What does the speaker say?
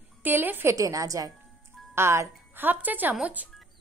তেলে ফেটে না যায়। আর হাফ চা চামচ।